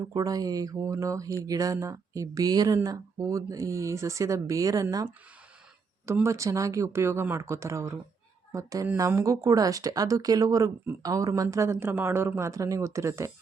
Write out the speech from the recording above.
ಕೂಡ ಈ ಹೂವನ್ನು, ಈ ಗಿಡನ, ಈ ಬೇರನ್ನು, ಹೂವು, ಈ ಸಸ್ಯದ ಬೇರನ್ನು ತುಂಬ ಚೆನ್ನಾಗಿ ಉಪಯೋಗ ಮಾಡ್ಕೋತಾರೆ ಅವರು. ಮತ್ತು ನಮಗೂ ಕೂಡ ಅಷ್ಟೆ. ಅದು ಕೆಲವರು ಅವ್ರ ಮಂತ್ರತಂತ್ರ ಮಾಡೋರ್ಗೆ ಮಾತ್ರನೇ ಗೊತ್ತಿರುತ್ತೆ.